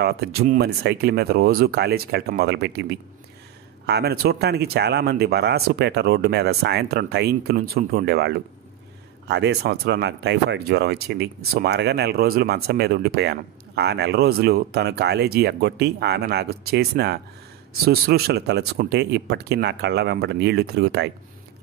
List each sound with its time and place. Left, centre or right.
0.0 s speech: right
9.3 s speech: right